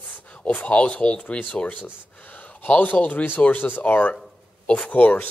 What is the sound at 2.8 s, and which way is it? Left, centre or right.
Speech, left.